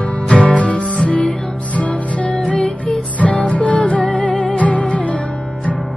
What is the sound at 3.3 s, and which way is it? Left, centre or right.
Music, left.